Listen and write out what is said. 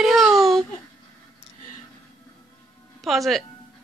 Help. Pause it.